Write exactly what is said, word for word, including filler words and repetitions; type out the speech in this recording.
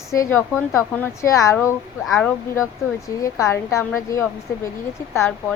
সে যখন তখন হচ্ছে আরও আরও বিরক্ত হয়েছি যে কারেন্টটা আমরা যেই অফিসে বেরিয়ে গেছি তারপর।